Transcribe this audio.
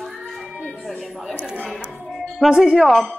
No siis joo.